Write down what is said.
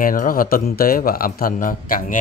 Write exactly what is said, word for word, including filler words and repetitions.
Nghe nó rất là tinh tế và âm thanh nó càng nghe.